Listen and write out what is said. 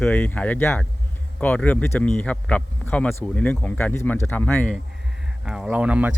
ยหายากๆก็เริ่มที่จะมีครับกลับเข้ามาสู่ในเรื่องของการที่มันจะทำให้ เรานำมา